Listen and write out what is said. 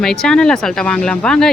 My channel. அசால்ட்டாக வாங்கலாம் வாங்க.